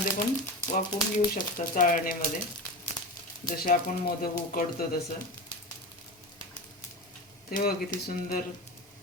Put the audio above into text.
पण वाफवून घेऊ शकता चाळणीमध्ये, जसे आपण मोदक उकडतो तसं. तेव्हा किती सुंदर.